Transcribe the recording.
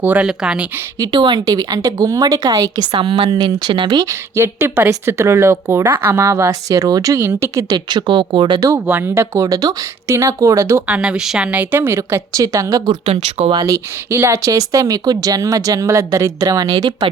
కూరలు కానీ ఇటువంటివి అంటే గుమ్మడికాయకి సంబంధించినవి ఎట్టి పరిస్థితులలో కూడా అమావాస్య రోజు ఇంటికి తెచ్చుకోకూడదు, వండకూడదు, తినకూడదు అన్న విషయాన్ని అయితే మీరు ఖచ్చితంగా గుర్తుంచుకోవాలి. ఇలా చేస్తే మీకు జన్మ జన్మల దరిద్రం అనేది.